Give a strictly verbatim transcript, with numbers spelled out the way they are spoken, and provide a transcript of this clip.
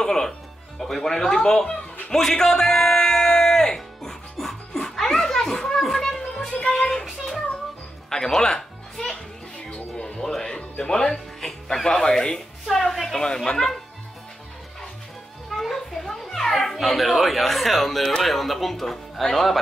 Color. O podéis ponerlo tipo ¡musicote! Ahora ya sé cómo poner mi música de Alexino. Ah, que mola. Sí. Dios, cómo mola, ¿eh? ¿Te mola? Tan guapa que sí. Solo que toma el mando. ¿A dónde le doy? ¿A dónde le doy? ¿A dónde apunto? Ah, no, a